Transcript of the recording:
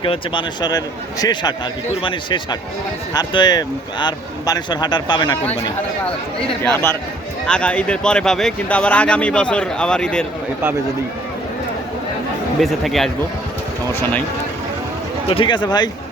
হচ্ছে বানেশ্বরের শেষ হাট আর কি, কুরবানির শেষ হাট। আর তো আর বানেশ্বর হাট আর পাবে না কুরবানি, আবার ঈদের পরে পাবে, কিন্তু আবার আগামী বছর আবার ঈদের পাবে, যদি বেঁচে থেকে আসবো, সমস্যা নাই। তো ঠিক আছে ভাই।